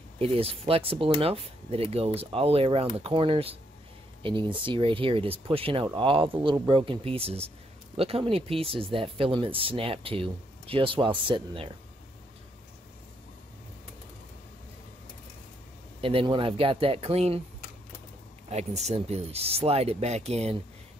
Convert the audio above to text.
It is flexible enough that it goes all the way around the corners, and you can see right here it is pushing out all the little broken pieces. Look how many pieces that filament snapped to just while sitting there. And then when I've got that clean, I can simply slide it back in.